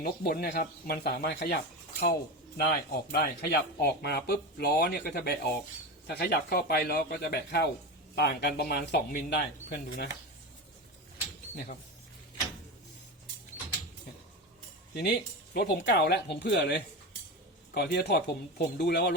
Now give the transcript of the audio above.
นกบนเนี่ยครับมันสามารถขยับเข้าได้ออกได้ ขยับออกมาปุ๊บล้อเนี่ยก็จะแบะออก ถ้าขยับเข้าไปล้อก็จะแบะเข้าต่างกันประมาณ 2 มิลได้เพื่อนดูนะ เนี่ยครับ ทีนี้รถผมเก่าแล้วผมเผื่อเลย ก่อนที่จะถอดผมดูแล้วว่า